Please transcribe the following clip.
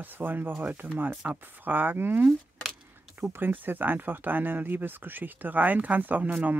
Das wollen wir heute mal abfragen. Du bringst jetzt einfach deine Liebesgeschichte rein, kannst auch eine normale.